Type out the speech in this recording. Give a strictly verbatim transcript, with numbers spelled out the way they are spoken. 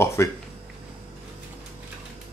Kahvi.